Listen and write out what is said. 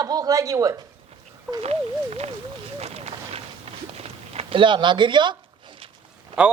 ભૂખ લાગી હોય. એટલે આ નાગરિયા.